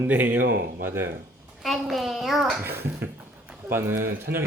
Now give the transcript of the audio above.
네요. 맞아요. 아니에요. 아빠는 찬영이.